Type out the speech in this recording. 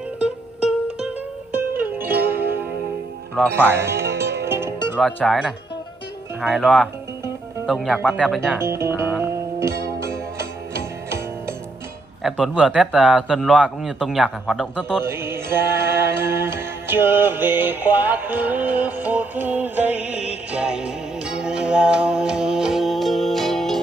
Loa phải này, loa trái này, hai loa, tông nhạc bát tép đấy nhá. Đó. Em Tuấn vừa test cân loa cũng như tông nhạc hoạt động rất tốt. Thời gian trở về quá khứ phút giây chạnh lòng.